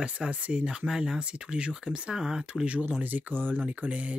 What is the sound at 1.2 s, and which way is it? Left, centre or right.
Speech, right.